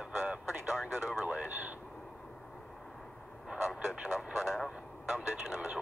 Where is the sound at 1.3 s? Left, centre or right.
Right.